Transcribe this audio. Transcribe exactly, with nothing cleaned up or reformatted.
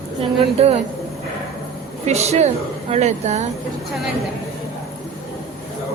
ಹೆಂಗುಂಟು fish? ಒಳ್ಳೆಯ್ತಾ? ಚೆನ್ನಾಗಿದೆ.